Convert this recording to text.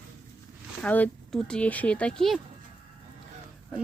Але тут є ще й такі.